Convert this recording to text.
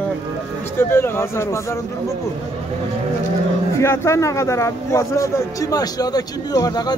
İşte böyle kardeş, pazarın durumu bu. Fiyatlar ne kadar abi bu pazar? Fiyatlar da kim aşağıda kim yukarıda.